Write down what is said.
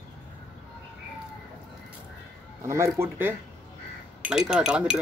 அந்த மாதிரி போட்டுட்டு லைட்டாக கலந்துட்டு.